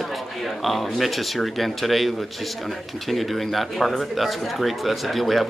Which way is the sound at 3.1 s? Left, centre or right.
Centre.